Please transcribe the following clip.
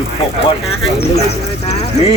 หกคน มี